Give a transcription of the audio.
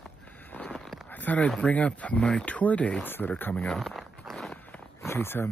I thought I'd bring up my tour dates that are coming up in case I'm